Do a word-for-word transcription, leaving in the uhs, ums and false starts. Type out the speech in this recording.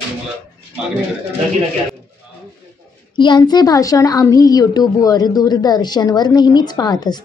मला मागणी करायची. नक्की नक्की. यांचे भाषण आम्ही यूट्यूबवर, दूरदर्शनवर नेहमीच पाहत असतो.